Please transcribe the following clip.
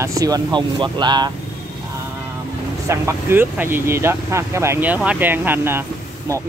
Siêu anh hùng hoặc là săn bắt cướp hay gì gì đó ha. Các bạn nhớ hóa trang thành một.